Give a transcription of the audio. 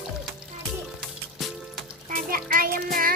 Tadi ayam.